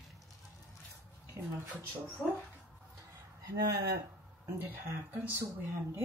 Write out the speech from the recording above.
كما راكم تشوفوا هنا نديرها هكا نسويها مليح.